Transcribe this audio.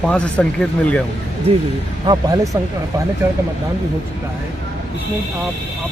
वहाँ से संकेत मिल गए होंगे। जी जी हाँ, पहले चरण का मतदान भी हो चुका है। इसमें आप।